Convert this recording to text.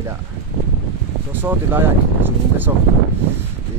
Saw saw ti laia inchung te saw.